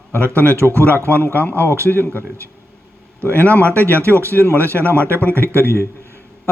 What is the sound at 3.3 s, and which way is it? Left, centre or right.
A man's voice, right.